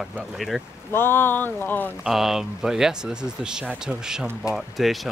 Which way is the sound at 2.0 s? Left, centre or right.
Centre.